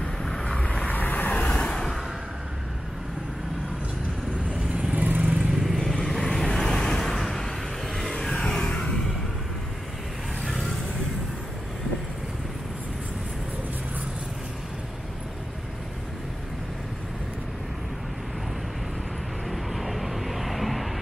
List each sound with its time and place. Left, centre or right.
0.0 s vehicle: centre
0.6 s vehicle: left
0.8 s vehicle: left
1.3 s vehicle: left
4.9 s vehicle: right
5.4 s vehicle: centre
5.9 s vehicle: centre
8.5 s music: centre
10.4 s vehicle: centre
19.5 s vehicle: centre